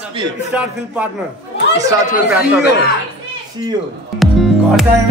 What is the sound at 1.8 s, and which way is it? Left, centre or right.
Speech, centre.